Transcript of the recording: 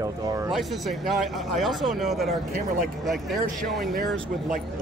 Or licensing. Now, I also know that our camera, like they're showing theirs with like